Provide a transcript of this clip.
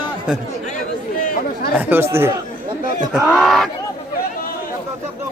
বুঝতে।